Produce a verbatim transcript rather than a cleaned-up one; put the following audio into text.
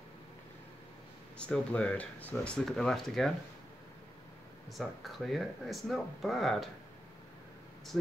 Still blurred. So let's look at the left again. Is that clear? It's not bad. Let's